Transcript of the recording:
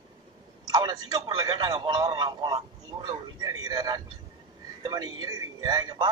அவனை சிங்கப்பூர்ல கேட்டாங்க போன வாரம் நான் போனான், உங்க ஊர்ல ஒரு விஞ்ஞானிக்கிறாரான்னு. இந்த மாதிரி நீங்க இருக்கிறீங்க, இங்க.